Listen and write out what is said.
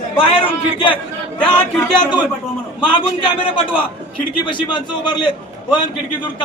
बाहेरून खिडकी आहे, त्या खिडक्यातून मागून कॅमेरे पाठवा. खिडकीपाशी माणसं उभारलेत, पण खिडकीतून.